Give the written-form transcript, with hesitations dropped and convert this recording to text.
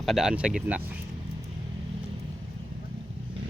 Kadaan sa gitna.